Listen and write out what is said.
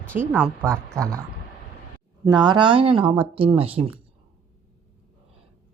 நாம் பார்க்கலாம். நாராயண நாமத்தின் மகிமை.